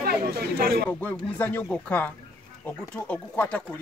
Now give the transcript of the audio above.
Ogwe muzannyo gwokka ogukwata ku.